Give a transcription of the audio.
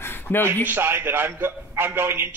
No, I decide that I'm going into.